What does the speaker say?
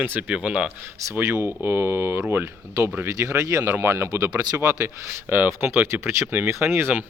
Принципі, вона свою роль добре відіграє, нормально буде працювати. В комплекті причіпний механізм.